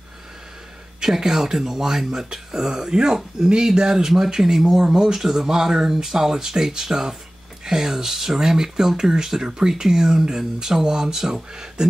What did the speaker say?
Check out and alignment. You don't need that as much anymore. Most of the modern solid state stuff has ceramic filters that are pre-tuned and so on, so the